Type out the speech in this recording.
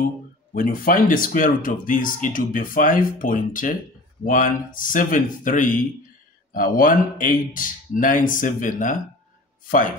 When you find the square root of this, it will be 5.17318975.